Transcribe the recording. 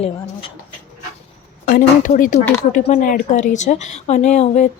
લેવાનું છે. અને મેં થોડી તૂટી ફૂટી પણ એડ કરી છે. અને હવે.